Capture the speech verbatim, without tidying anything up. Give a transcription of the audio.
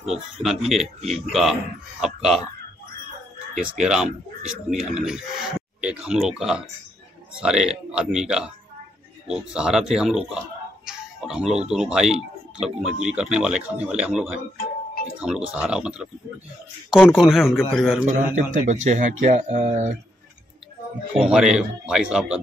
वो सूचना दिए कि उनका आपका एस के राम इस दुनिया में नहीं। एक हम लोग का सारे आदमी का वो सहारा थे हम लोग का, और हम लोग दोनों भाई मतलब कि मजदूरी करने वाले खाने वाले हम लोग हैं। एक हम लोग का सहारा मतलब कि टूट गया। कौन कौन है उनके परिवार में? कितने बच्चे हैं क्या? आ, वो हमारे भाई साहब का।